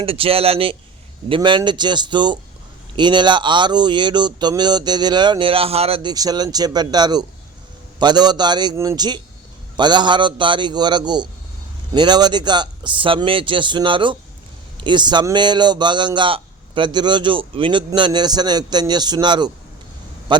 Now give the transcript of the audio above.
చేయాలని డిమాండ్ చేస్తూ ఈ నెల 6, 7, 9వ తేదీలలో నిరాహార దీక్షలను చేపట్టారు. 10వ తారీఖు నుంచి 16వ తారీఖు వరకు నిరవధిక సమ్మె చేస్తున్నారు. ఈ సమ్మెలో భాగంగా ప్రతిరోజు వినూత్న నిరసన వ్యక్తం చేస్తున్నారు.